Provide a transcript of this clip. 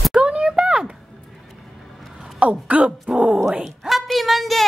Go in your bag. Oh, good boy. Happy Monday.